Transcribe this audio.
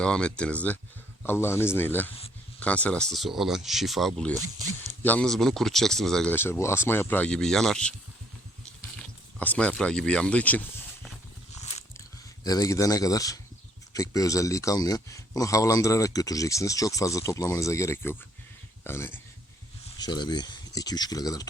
Devam ettiğinizde Allah'ın izniyle kanser hastası olan şifa buluyor. Yalnız bunu kurutacaksınız arkadaşlar. Bu asma yaprağı gibi yanar. Asma yaprağı gibi yandığı için eve gidene kadar pek bir özelliği kalmıyor. Bunu havalandırarak götüreceksiniz. Çok fazla toplamanıza gerek yok. Yani şöyle bir 2-3 kilo kadar.